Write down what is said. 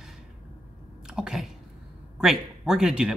Okay, great. We're going to do that.